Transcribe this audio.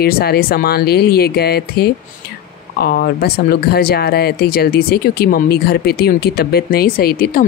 ढेर सारे सामान ले लिए गए थे और बस हम लोग घर जा रहे थे जल्दी से, क्योंकि मम्मी घर पे थी, उनकी तबीयत नहीं सही थी, तो हम।